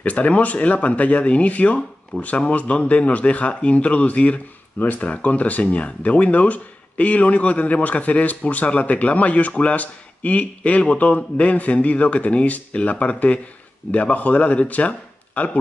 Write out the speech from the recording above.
Estaremos en la pantalla de inicio, pulsamos donde nos deja introducir nuestra contraseña de Windows y lo único que tendremos que hacer es pulsar la tecla mayúsculas y el botón de encendido que tenéis en la parte de abajo de la derecha. Al